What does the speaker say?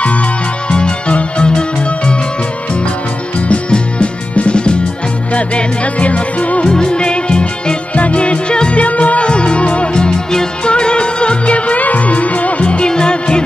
Las cadenas que nos unen están hechas de amor, y es por eso que vengo y nadie.